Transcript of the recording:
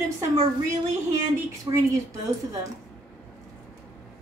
Them somewhere really handy because we're going to use both of them.